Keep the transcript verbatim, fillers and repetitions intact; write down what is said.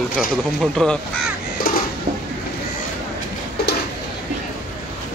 தான் பண்றா.